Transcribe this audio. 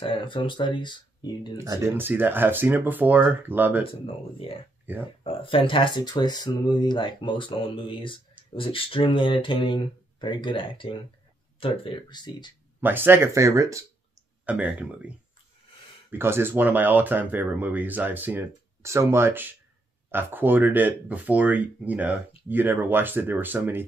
Film studies. You didn't see I didn't see that. I have seen it before. Love it. It's a Nolan, yeah. Yeah. Fantastic twists in the movie, like most Nolan movies. It was extremely entertaining. Very good acting. Third favorite, Prestige. My second favorite, American Movie, because it's one of my all-time favorite movies. I've seen it so much. I've quoted it before, you know, you'd ever watched it. There were so many